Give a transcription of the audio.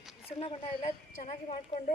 ಸುಣ್ಣ ಬಣ್ಣ ಎಲ್ಲ ಚೆನ್ನಾಗಿ ಮಾಡಿಕೊಂಡು.